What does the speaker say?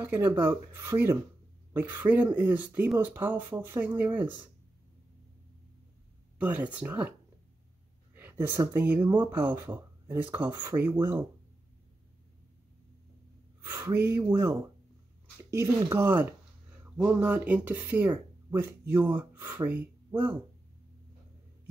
Talking about freedom. Like freedom is the most powerful thing there is. But it's not. There's something even more powerful, and it's called free will. Free will. Even God will not interfere with your free will.